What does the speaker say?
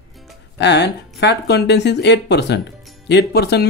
And fat contents is 8%. 8%.